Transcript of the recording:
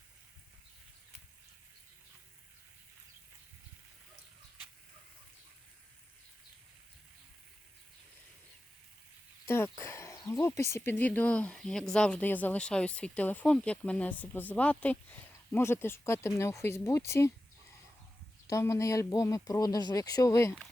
Так, в описі під відео, як завжди, я залишаю свій телефон, як мене звати. Можете шукати мене у Фейсбуці. Там у мене є альбоми продажу. Якщо ви